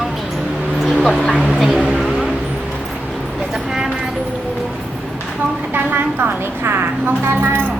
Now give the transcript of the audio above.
มีที่กดล้างเจลเนาะ เดี๋ยวจะพามาดู ห้องด้านล่างก่อนเลยค่ะ ห้องด้านล่าง